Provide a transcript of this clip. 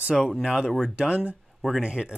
So now that we're done, we're going to hit